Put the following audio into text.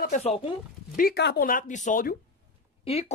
Pessoal, com bicarbonato de sódio e